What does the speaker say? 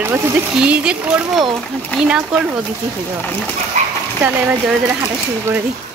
বছর যে কী যে করবো কি না করবো কিছুই খুঁজে পাবো না। চলো এবার জোরে জোরে হাঁটা শুরু করে দিই।